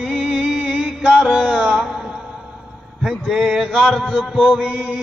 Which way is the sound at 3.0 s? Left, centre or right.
Centre.